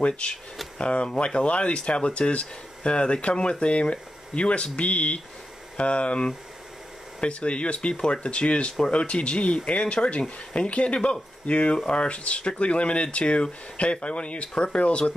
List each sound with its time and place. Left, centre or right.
0.7 s speech: left
4.7 s speech: left